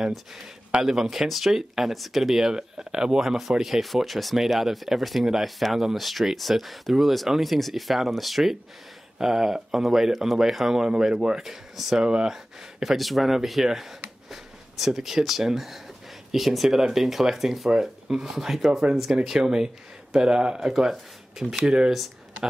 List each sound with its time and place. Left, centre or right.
0.8 s speech: centre
12.0 s speech: centre
12.8 s speech: centre
21.9 s speech: centre